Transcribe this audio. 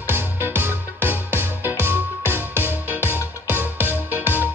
(no speech)